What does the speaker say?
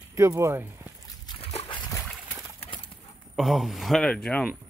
Good boy. Oh, what a jump.